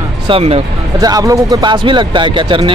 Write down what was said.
सब में। अच्छा, आप लोगों के पास भी लगता है क्या चढ़ने?